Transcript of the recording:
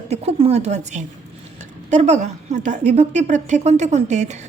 ते खूप महत्त्वाचे आहेत. तर बघा, आता विभक्ती प्रत्यय कोणते कोणते आहेत?